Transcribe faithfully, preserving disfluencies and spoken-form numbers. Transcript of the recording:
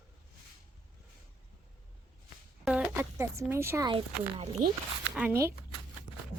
तर आत्ताच मी शाळेतून आली आणि.